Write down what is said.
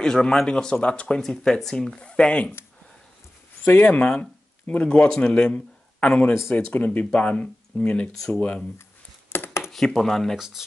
Is reminding us of that 2013 thing. So yeah, man, I'm going to go out on a limb and I'm going to say it's going to be Bayern Munich to keep on that next.